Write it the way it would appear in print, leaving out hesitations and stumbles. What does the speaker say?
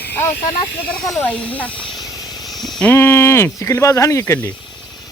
अवसान असलं तर हलवा येईल ना. शिकली बाजू हाण इकडली.